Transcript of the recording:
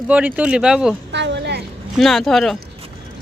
বড়ি তুলি বাবু। না ধরো।